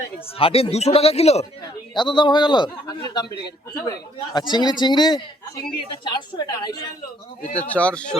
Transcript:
Satin 200 টাকা kilo, এত দাম হয়ে গেল? দাম বেড়ে গেছে, প্রচুর বেড়ে গেছে। আর চিংড়ি? চিংড়ি চিংড়ি এটা 400, এটা 250। এটা 400।